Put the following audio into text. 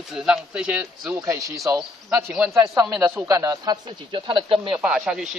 质让这些植物可以吸收。那请问在上面的树干呢？它自己就它的根没有办法下去吸。